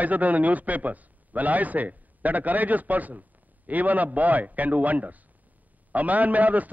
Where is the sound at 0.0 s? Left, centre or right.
Right.